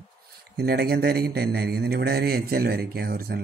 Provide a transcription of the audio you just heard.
ഇതിന്റെ ഇടയ്ക്ക് എന്തായിരിക്കും? 10 ആയിരിക്കും. എന്നിട്ട് ഇവിടെ ഒരു HL വരയ്ക്കുക ഹൊറിസോണ്ടൽ.